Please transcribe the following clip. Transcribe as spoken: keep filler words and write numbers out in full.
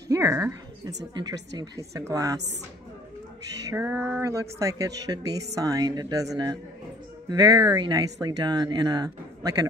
Here is an interesting piece of glass. Sure looks like it should be signed, doesn't it? Very nicely done in a like an